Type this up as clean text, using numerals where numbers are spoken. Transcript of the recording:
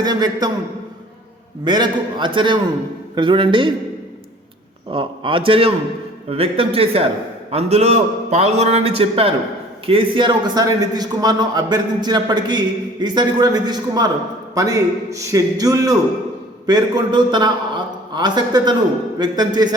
వ్యక్తం మేరకు ఆశ్చర్యం, ఇక్కడ చూడండి, ఆశ్చర్యం వ్యక్తం చేశారు. అందులో పాల్గొననని చెప్పారు. కేసీఆర్ ఒకసారి నితీష్ కుమార్ను అభ్యర్థించినప్పటికీ ఈసారి కూడా నితీష్ కుమార్ పని షెడ్యూల్ను పేర్కొంటూ తన ఆసక్తతను వ్యక్తం చేశారు.